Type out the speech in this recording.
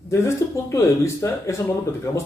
Desde este punto de vista, eso no lo platicamos.